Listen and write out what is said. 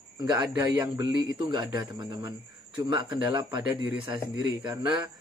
Nggak ada yang beli itu nggak ada teman-teman. Cuma kendala pada diri saya sendiri karena